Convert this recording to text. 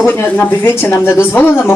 Сьогодні на бюветі нам не дозволено. Ми